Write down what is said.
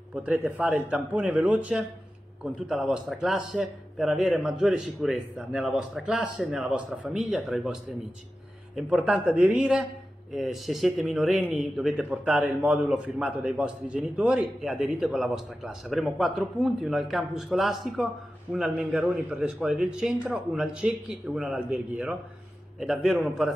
Potrete fare il tampone veloce con tutta la vostra classe per avere maggiore sicurezza nella vostra classe, nella vostra famiglia, tra i vostri amici. È importante aderire, se siete minorenni dovete portare il modulo firmato dai vostri genitori e aderite con la vostra classe. Avremo 4 punti, uno al campus scolastico, uno al Mengaroni per le scuole del centro, uno al Cecchi e uno all'alberghiero. È davvero un'operazione.